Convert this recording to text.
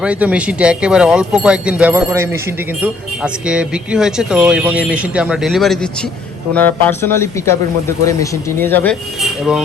তো মেশিনটি একেবারে অল্প কয়েকদিন ব্যবহার করা এই মেশিনটি কিন্তু আজকে বিক্রি হয়েছে। তো এবং এই মেশিনটি আমরা ডেলিভারি দিচ্ছি। তো ওনারা পার্সোনালি পিক আপের মধ্যে করে মেশিনটি নিয়ে যাবে এবং।